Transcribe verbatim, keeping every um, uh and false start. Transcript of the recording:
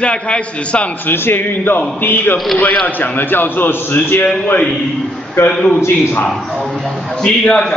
在开始上直线运动，第一个部分要讲的叫做时间位移跟路径长。第一个要讲。